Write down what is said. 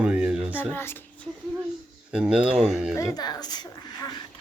Uyuyacaksın sen? Ben biraz çekeyim. Sen ne zaman uyuyacaksın? Biraz.